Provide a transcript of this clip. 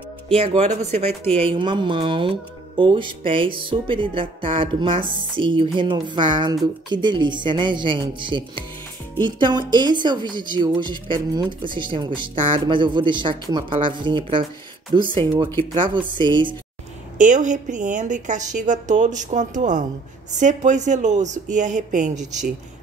E agora você vai ter aí uma mão ou os pés super hidratado, macio, renovado. Que delícia, né, gente? Então, esse é o vídeo de hoje. Espero muito que vocês tenham gostado, mas eu vou deixar aqui uma palavrinha do Senhor aqui pra vocês. Eu repreendo e castigo a todos quanto amo. Sê, pois, zeloso e arrepende-te.